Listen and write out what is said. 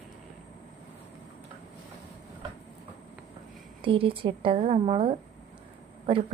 തിരിച്ചിട്ടത് നമ്മൾ ഒരു